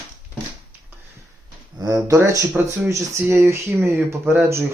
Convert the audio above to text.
До речі, працюючи з цією хімією, попереджую,